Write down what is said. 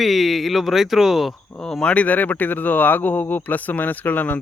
ಇಲ್ಲೊಬ್ಬ ರೈತರು ಮಾಡಿದ್ದಾರೆ. ಬಟ್ ಇದ್ರದ್ದು ಆಗು ಹೋಗು ಪ್ಲಸ್ ಮೈನಸ್ಗಳನ್ನ ನಾನು.